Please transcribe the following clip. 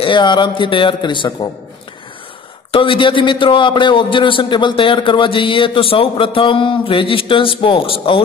એ આરામથી તૈયાર કરી શકો. તો વિદ્યાર્થી મિત્રો, આપણે ઓબ્ઝર્વેશન ટેબલ તૈયાર કરવા જઈએ તો સૌ પ્રથમ રેઝિસ્ટન્સ બોક્સ.